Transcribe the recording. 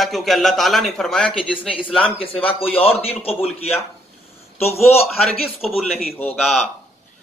क्योंकि अल्लाह ताला ने फरमाया कि जिसने इस्लाम के सिवा कोई और दीन कबूल किया तो वो हरगिज कबूल नहीं होगा।